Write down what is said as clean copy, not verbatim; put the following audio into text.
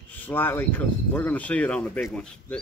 Slightly, because we're going to see it on the big ones.